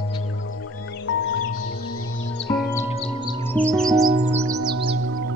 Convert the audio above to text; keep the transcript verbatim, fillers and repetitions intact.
(no speech)